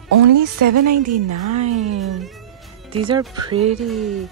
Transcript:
Only $7.99. These are pretty.